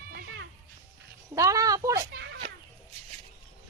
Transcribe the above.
দাঁড়া পড়ে।